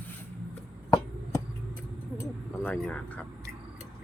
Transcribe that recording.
ละลายยากครับ